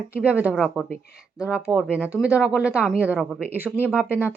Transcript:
কিভাবে ধরা পড়বে? ধরা পড়বে না। তুমি ধরা পড়লে তো আমিও ধরা পড়বে। এসব নিয়ে ভাববে না।